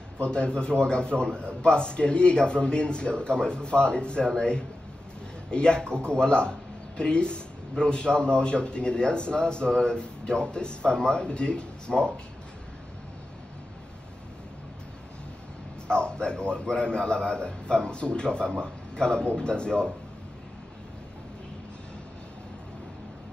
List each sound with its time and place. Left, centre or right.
0.2 s a man's voice: left
15.9 s a man's voice: left